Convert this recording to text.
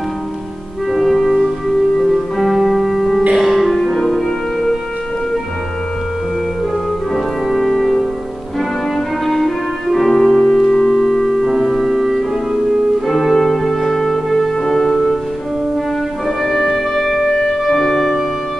(no speech)